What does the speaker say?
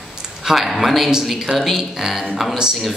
Hi, my name's Lee Kirby and I'm going to sing a